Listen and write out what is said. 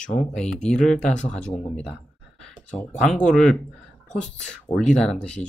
Show AD를 따서 가지고 온 겁니다. 그래서 광고를 post 올리다라는 뜻이죠.